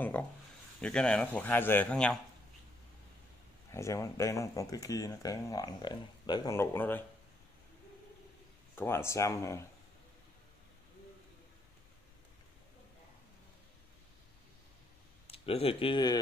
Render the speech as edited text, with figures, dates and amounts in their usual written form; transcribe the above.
Một gốc. Như cái này nó thuộc hai dề khác nhau. Hai dề đây nó có cái kia, nó cái ngọn cái đấy là nụ nó đây. Các bạn xem. Đấy thì cái.